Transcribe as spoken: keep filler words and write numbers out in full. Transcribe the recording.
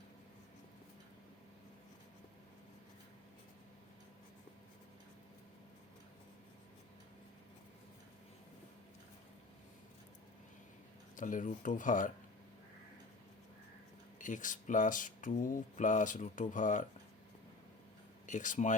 তাহলে root over x plus two plus root over x.